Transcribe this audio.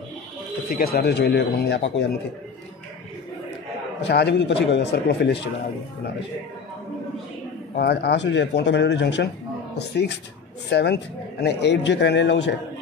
થિકેસ્ટ largest જોઈ લ્યો, મને આ પાકું યાદ નથી. પછી આ જે બધું પછી કહ્યું, સર્કલ ઓફ વિલિસ છે, બનાવે છે. આ શું છે? પોન્ટોમેડુલરી junction. Sixth, seventh અને એઇટ જે ક્રેનિયલ નર્વ છે.